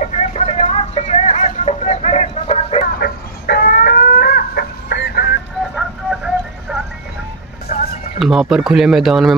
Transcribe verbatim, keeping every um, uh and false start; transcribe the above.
वहाँ पर खुले मैदान में।